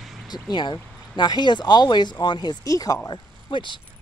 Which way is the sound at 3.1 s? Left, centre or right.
Left.